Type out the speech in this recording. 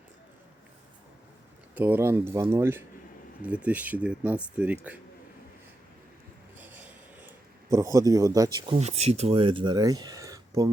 Тауран 2.0, 2019 рік. Проходив його датчиком ці двоє дверей.